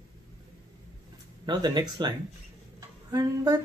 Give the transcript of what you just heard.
Now the next line.